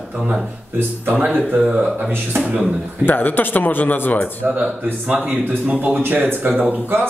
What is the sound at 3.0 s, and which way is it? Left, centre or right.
Speech, left.